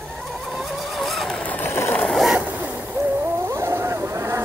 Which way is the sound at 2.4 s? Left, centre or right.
Centre.